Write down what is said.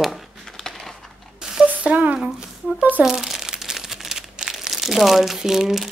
Che strano, ma cos'è? Dolphin.